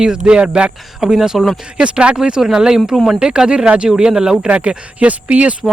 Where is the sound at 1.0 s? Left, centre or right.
Right.